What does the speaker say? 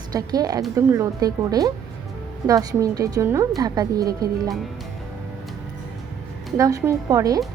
টাকে একদম লোতে করে 10 মিনিটের জন্য ঢাকা দিয়ে রেখে দিলাম। 10 মিনিট পরে।